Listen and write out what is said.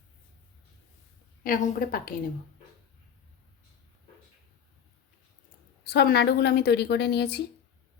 এরকম করে পাকিয়ে নেব। সব নাড়ুগুলো আমি তৈরি করে নিয়েছি।